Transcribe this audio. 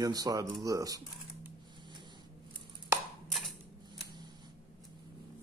Inside of this.